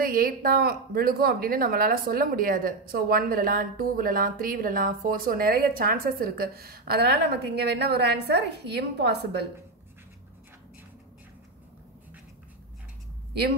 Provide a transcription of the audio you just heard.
8 தான் விழுகும் அப்படின்னு நம்மளால் சொல்ல முடியாது. ஸோ 1 விழலாம், 2 விழலாம், 3 விழலாம், 4. ஸோ நிறைய சான்சஸ் இருக்குது. அதனால் நமக்கு இங்கே என்ன ஒரு ஆன்சர்? இம்பாசிபிள்.